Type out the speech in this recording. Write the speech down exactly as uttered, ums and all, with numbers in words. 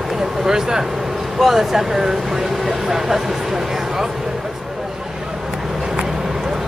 Where's that? Well, that's at her, my, my cousin's place. Okay.